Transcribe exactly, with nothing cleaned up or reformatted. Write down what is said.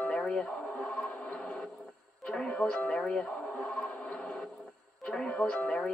Maria. Join host Maria. Join host Mary.